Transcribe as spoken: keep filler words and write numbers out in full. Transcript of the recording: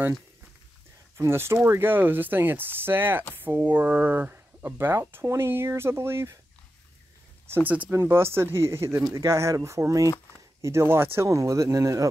From the story goes, this thing had sat for about twenty years, I believe, since it's been busted. He, he the guy had it before me. He did a lot of tilling with it, and then it up.